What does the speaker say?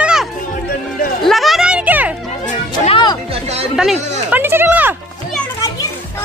लगा ना इनके। पंडित जी लगा।